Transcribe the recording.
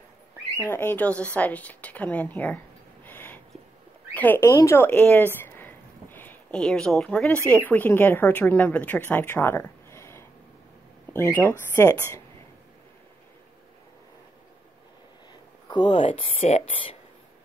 Angel's decided to come in here. Okay, Angel is 8 years old. We're going to see if we can get her to remember the tricks I've taught her. Angel, sit. Good, sit.